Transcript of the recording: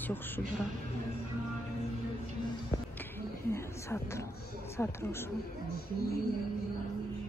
Хушу дора. Сатр, сатрошон.